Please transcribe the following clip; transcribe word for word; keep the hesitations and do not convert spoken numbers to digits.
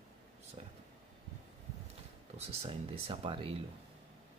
Certo? Então, você saindo desse aparelho.